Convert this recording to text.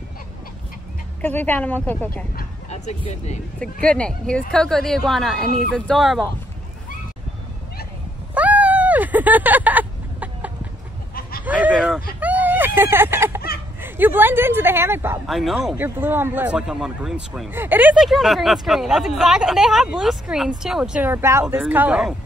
Because we found him on CocoCay. That's a good name. It's a good name. He was Coco the iguana, and he's adorable. Hi there. You blend into the hammock, Bob. I know. You're blue on blue. It's like I'm on a green screen. It is like you're on a green screen. That's exactly. And they have blue screens too, which are about this color.